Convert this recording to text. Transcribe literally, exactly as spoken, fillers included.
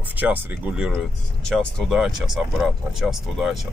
В час регулирует. Час туда, час обратно, час туда, час.